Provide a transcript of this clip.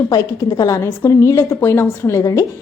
పైకి కిందకి అలా అనేసుకుని నీళ్ళైతే పోయిన అవసరం లేదండి.